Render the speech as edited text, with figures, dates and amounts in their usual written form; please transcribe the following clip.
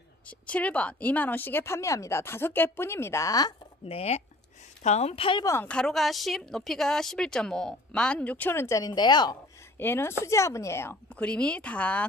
7번 2만원씩에 판매합니다. 5개 뿐입니다. 네. 다음 8번 가로가 10, 높이가 11.5, 16,000원짜리인데요. 얘는 수제화분이에요. 그림이 다.